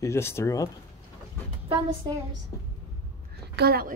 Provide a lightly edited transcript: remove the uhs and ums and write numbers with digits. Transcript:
You just threw up? Down the stairs. Go that way.